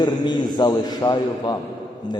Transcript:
Мир мій залишаю вам, не